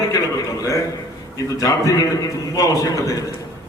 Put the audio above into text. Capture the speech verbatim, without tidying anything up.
ಕೇಳಬೇಕಂದ್ರೆ ಇದು ಜಾತಿಗಳಿಗೆ ತುಂಬಾ ಅವಶ್ಯಕತೆ ಇದೆ.